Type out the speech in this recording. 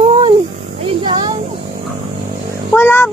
Ayun dyan. Wala.